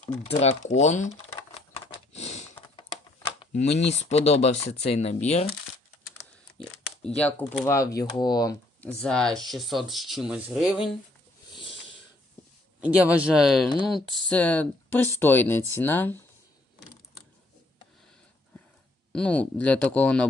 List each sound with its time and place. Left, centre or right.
0.2 s speech: left
0.7 s typewriter: left
3.4 s a sound: left
3.8 s speech: left
7.0 s speech: centre
9.0 s speech: centre
12.8 s speech: centre
19.1 s speech: centre